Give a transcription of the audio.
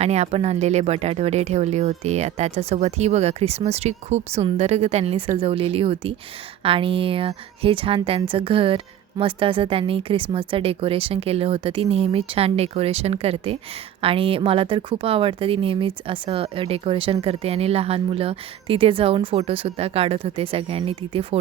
आणि आपण आणलेले बटाटवडे ठेवले होते. त्याच्यासोबत ही बघा, क्रिसमस ट्री खूप सुंदर त्यांनी सजवलेली होती. आणि हे छान त्यांचं घर मस्त असं त्यांनी क्रिसमसचं डेकोरेशन केलं होतं. ती नेहमीच छान डेकोरेशन करते आणि मला तर खूप आवडतं, ती नेहमीच असं डेकोरेशन करते. आणि लहान मुलं तिथे जाऊन फोटोसुद्धा काढत होते. सगळ्यांनी तिथे.